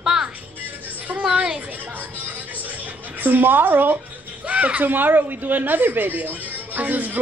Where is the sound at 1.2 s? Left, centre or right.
Centre.